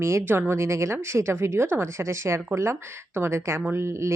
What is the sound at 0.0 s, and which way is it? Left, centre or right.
Speech, right.